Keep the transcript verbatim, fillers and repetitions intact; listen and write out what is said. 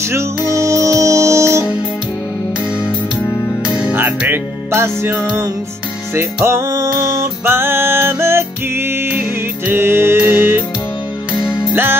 Jour. Avec patience, c'est on va me quitter. La